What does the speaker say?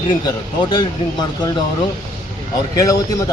Drinker, total drink ಮಾಡ್ಕೊಂಡು ಅವರು ಅವ್ರು ಕೇಳೋ ಹೊತ್ತಿ ಮತ್ತು.